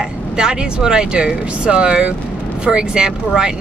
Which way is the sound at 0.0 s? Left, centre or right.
Right.